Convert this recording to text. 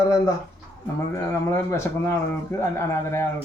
എന്താ? നമ്മൾ വിശക്കുന്ന ആളുകൾക്ക്, അനാഥരായ ആളുകൾക്ക്.